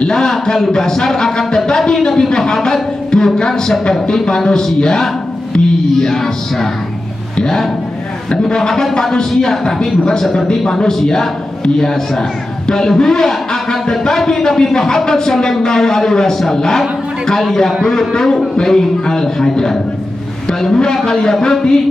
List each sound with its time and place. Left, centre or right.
0.0 s a man's voice: centre
8.3 s a man's voice: centre